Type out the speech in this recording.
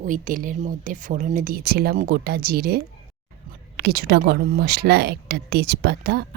ওই তেলের মধ্যে ফোড়নে দিয়েছিলাম গোটা জিরে, কিছুটা গরম মশলা, একটা তেজপাতা।